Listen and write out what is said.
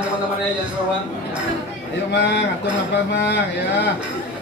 Teman-temannya jangan keluar. Ayo Mang, atur nafas Mang, ya.